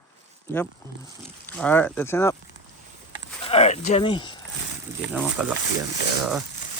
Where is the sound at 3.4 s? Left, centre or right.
Centre.